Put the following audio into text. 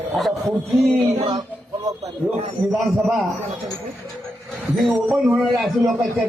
आता पुढची विधानसभा ही ओपन होणार आहे अशी लोकांच्या.